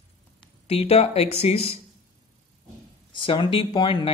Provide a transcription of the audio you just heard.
Theta x is 70.9.